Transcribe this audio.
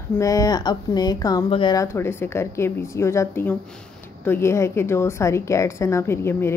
मैं अपने काम वगैरह थोड़े से करके बिज़ी हो जाती हूँ। तो ये है कि जो सारी कैट्स हैं ना, फिर ये मेरे।